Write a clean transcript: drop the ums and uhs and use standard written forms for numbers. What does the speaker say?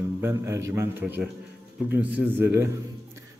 Ben Ercüment Hoca. Bugün sizlere